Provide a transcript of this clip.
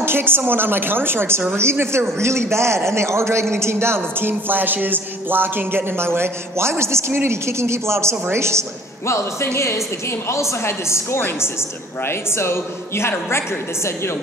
Kick someone on my Counter-Strike server, even if they're really bad and they are dragging the team down with team flashes, blocking, getting in my way. Why was this community kicking people out so voraciously? Well, the thing is, the game also had this scoring system, right? So you had a record that said, you know,